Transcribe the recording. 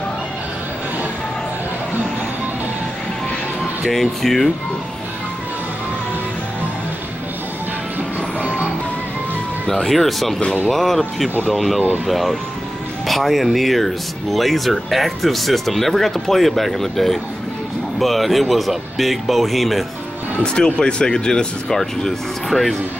GameCube. Now here is something a lot of people don't know about. Pioneer's LaserActive system. Never got to play it back in the day, but it was a big behemoth. And still play Sega Genesis cartridges. It's crazy.